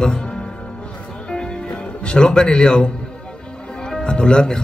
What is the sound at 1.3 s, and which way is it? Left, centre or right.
Music, left.